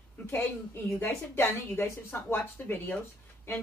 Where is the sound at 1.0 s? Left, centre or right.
Left.